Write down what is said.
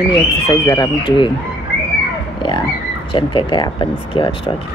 Any exercise that I'm doing. Yeah. Acha nikaekae hapa nisikie watoto.